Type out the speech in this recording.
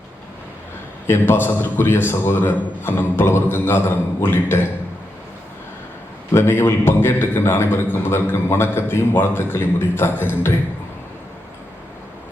என் பாசத்திற்குரிய சகோதரர் அண்ணன் புலவர் கங்காதரன் உள்ளிட்ட இந்த நிகழ்வில் பங்கேற்றுக்கின்ற அனைவருக்கும் முதற்கண் வணக்கத்தையும் வாழ்த்துக்களையும் உரித்தாக்குகின்றேன்.